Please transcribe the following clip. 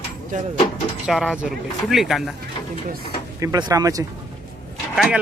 4000. 4000 रुपये. कुठली कांदा? पिंपळस रामाचे. काय गेला?